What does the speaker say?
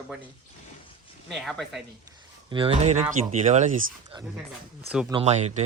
บ่นี่ แม่เอาไปใส่นี่ เมียไม่ได้กินตีแล้วว่าแล้วสิซุปหน่อไม้เด้